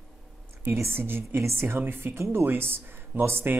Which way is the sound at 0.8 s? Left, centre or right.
Right.